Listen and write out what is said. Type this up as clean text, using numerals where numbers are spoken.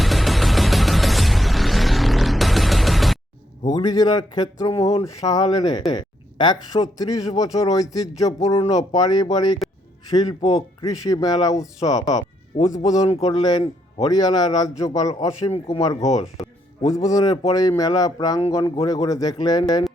হুগলি জেলার ক্ষেত্রমোহন সাহা লেনে 130 বছর ঐতিহ্যপূর্ণ পারিবারিক শিল্প কৃষি মেলা উৎসব উদ্বোধন করলেন হরিয়ানার রাজ্যপাল অসীম কুমার ঘোষ। উদ্বোধনের পরেই মেলা প্রাঙ্গণ ঘুরে ঘুরে দেখলেন।